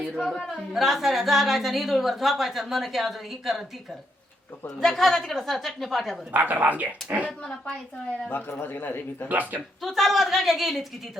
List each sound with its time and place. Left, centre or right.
0.0 s a sound: centre
0.4 s a woman's voice: centre
4.8 s a woman's voice: centre
6.3 s speech: right
8.3 s a man's voice: left
9.8 s a woman's voice: centre